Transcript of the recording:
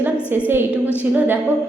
শেষে এইটুকু ছিল, দেখো।